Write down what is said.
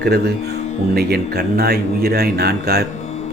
உன்னை என் கண்ணாய் உயிராய் நான்.